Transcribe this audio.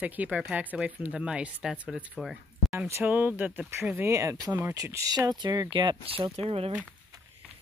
To keep our packs away from the mice, that's what it's for. I'm told that the privy at Plumorchard Shelter, Gap Shelter, whatever,